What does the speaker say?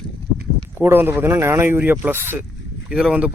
கூட வந்து பார்த்திங்கன்னா nano urea plus இதில் வந்து.